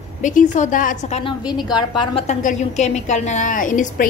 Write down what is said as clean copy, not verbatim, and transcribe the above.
Baking soda at saka ng vinegar para matanggal yung chemical na in-spray.